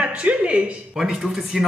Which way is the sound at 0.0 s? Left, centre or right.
Right.